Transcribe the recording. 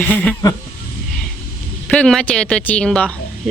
เพิ่งมาเจอตัวจริงบ่?